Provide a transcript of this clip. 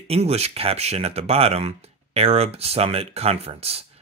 English caption at the bottom, Arab Summit Conference.